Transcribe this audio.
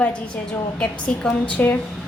ભાજી છે, જો કેપ્સિકમ છે.